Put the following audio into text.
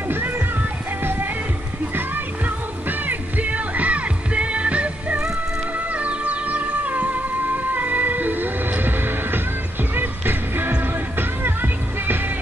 Deny it. Ain't no big deal, it's innocent. I kissed a girl and I liked it.